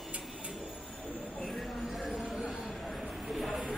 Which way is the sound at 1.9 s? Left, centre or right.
Centre.